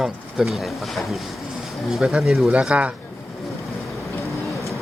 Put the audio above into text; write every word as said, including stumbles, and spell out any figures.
ตัวนี้ ใส่ผักกะหิน มีประท่านนี่รู้ราคา